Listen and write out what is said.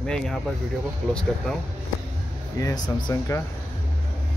मैं यहाँ पर वीडियो को क्लोज करता हूँ। ये है सैमसंग का।